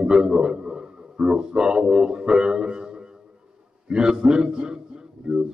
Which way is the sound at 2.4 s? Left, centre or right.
Centre.